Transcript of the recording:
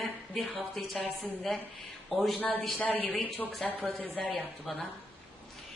Bir hafta içerisinde orijinal dişler gibi çok güzel protezler yaptı bana.